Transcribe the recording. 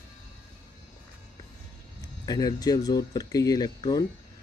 Energy absorb करके ये electron.